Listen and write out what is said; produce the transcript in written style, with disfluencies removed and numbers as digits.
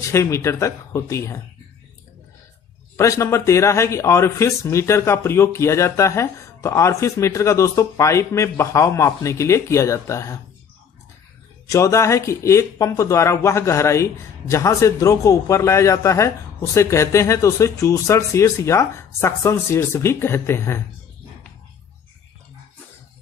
6 metre तक होती है। प्रश्न नंबर 13 है कि ऑरिफिस मीटर का प्रयोग किया जाता है, तो ऑरिफिस मीटर का दोस्तों पाइप में बहाव मापने के लिए किया जाता है। 14 है कि एक पंप द्वारा वह गहराई जहां से द्रव को ऊपर लाया जाता है उसे कहते हैं, तो उसे चूसण शीर्ष या सक्शन शीर्ष भी कहते हैं।